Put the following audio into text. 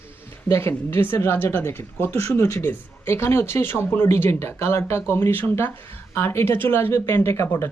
দেখেন ড্রেসের রাজাটা দেখেন কত সুন্দর হচ্ছে ড্রেস। এখানে হচ্ছে সম্পূর্ণ ডিজাইনটা, কালারটা, কম্বিনেশনটা, আর এটা চলে আসবে প্যান্টের কাপড়টা।